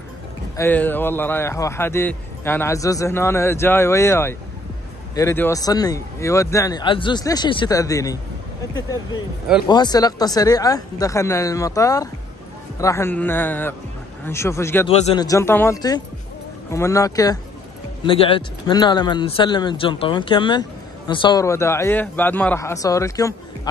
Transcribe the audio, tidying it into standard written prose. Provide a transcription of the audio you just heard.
اي والله رايح وحدي، يعني عزوز هنا جاي وياي يريد يوصلني يودعني. عزوز ليش هيك تأذيني؟ انت تأذيني. وهسه لقطة سريعة، دخلنا للمطار، راح نشوف ايش قد وزن الجنطة مالتي، ومن هناك نقعد من هنا لما نسلم الجنطة ونكمل نصور وداعية. بعد ما راح أصور لكم.